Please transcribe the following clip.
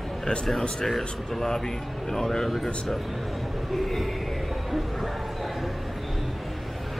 That's downstairs with the lobby and all that other good stuff.